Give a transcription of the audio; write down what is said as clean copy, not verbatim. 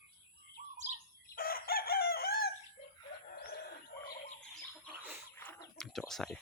เจาะใส่